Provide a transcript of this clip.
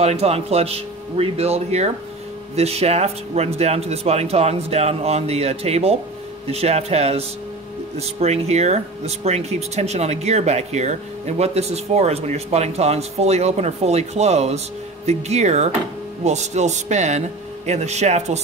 Spotting tong clutch rebuild here. This shaft runs down to the spotting tongs down on the table. The shaft has the spring here. The spring keeps tension on a gear back here. And what this is for is when your spotting tongs fully open or fully close, the gear will still spin and the shaft will